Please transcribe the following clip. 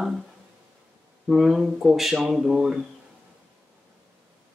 Num colchão duro.